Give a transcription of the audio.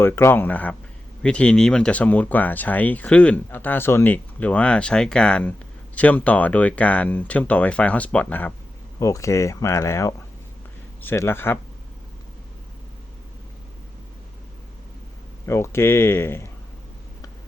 ดยกล้องนะครับ วิธีนี้มันจะ smooth กว่าใช้คลื่นอัลตราโซนิกหรือว่าใช้การเชื่อมต่อโดยการเชื่อมต่อ Wi-Fi Hotspot นะครับ โอเคมาแล้ว เสร็จแล้วครับ โอเค